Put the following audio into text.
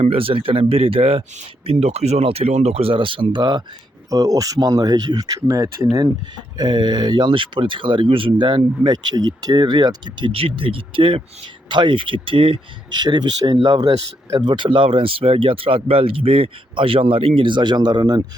Özelliklerinden biri de 1916 ile 19 arasında Osmanlı hükümetinin yanlış politikaları yüzünden Mekke gitti, Riyad gitti, Cidde gitti, Taif gitti. Şerif Hüseyin Lawrence, Edward Lawrence ve Gertrude Bell gibi ajanlar, İngiliz ajanlarının.